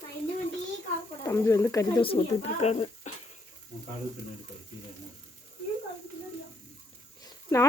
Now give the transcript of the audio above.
தம்பி வந்து கறி தோசை ஊற்றிட்டு இருக்காங்க. உன் காலுக்கு பின்னாடி பாரு, கீழே என்ன இருக்கு? நான்.